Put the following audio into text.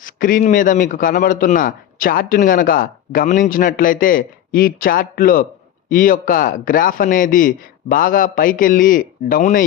Screen మీద మీకు కనబడుతున్న చార్టుని గనక గమనించినట్లయితే ఈ చార్ట్లో ఈ యొక్క గ్రాఫ్ అనేది బాగా పైకెళ్ళి డౌన్.